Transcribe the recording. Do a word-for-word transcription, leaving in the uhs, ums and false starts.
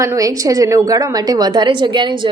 એક છે જેને ઉગાડવા માટે વધારે જગ્યાની.